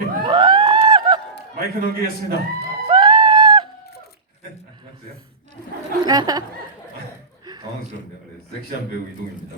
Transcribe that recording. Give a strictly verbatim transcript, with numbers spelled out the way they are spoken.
마이크 넘기겠습니다. 안녕하세요. 당황스럽네요. 네, 섹시한 배우 이동휘입니다.